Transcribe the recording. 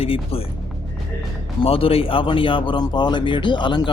அறிவிப்பு. மதுரை அவனியாபுரம் பாலமேடு.